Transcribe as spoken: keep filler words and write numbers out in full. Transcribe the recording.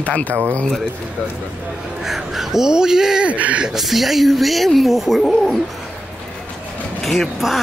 Tanta, weón. Oye, si hay bembo, huevón. ¿Qué pasa?